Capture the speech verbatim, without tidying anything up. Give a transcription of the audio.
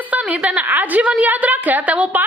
કિસ્સાની તેને આજીવન યાદ રાખે તેવો.